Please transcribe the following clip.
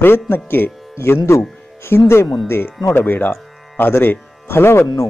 ಪ್ರಯತ್ನಕ್ಕೆ ಎಂದೂ ಹಿಂದೆ ಮುಂದೆ ನೋಡಬೇಡ, ಆದರೆ ಫಲವನ್ನು.